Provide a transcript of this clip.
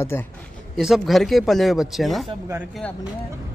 है। ये सब घर के पले हुए बच्चे हैं ना? सब घर के अपने।